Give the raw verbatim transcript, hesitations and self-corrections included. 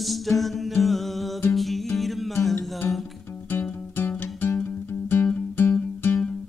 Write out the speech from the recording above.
Just another key to my lock.